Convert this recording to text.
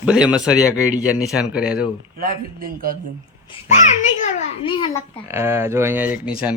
બધે મસરિયા કઈડી ગયા, નિશાન કર્યા જો. લાફી દિન કર દઉં. નહીં કરવા, નહીં લગતા. હા, જો અહીંયા એક નિશાન.